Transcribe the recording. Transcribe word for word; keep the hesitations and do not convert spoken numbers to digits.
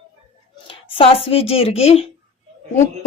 ಸಾಸಿವೆ, ಜೀರಿಗೆ, ಉಪ್ಪು.